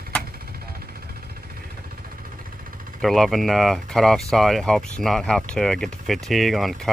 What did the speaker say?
They're loving the cutoff side. It helps not have to get the fatigue on